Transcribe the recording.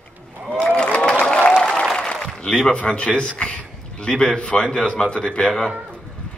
Lieber Francesc, liebe Freunde aus Matadepera,